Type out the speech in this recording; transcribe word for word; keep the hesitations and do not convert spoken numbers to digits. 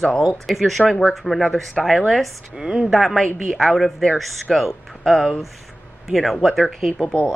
Result. If you're showing work from another stylist, that might be out of their scope of, you know, what they're capable.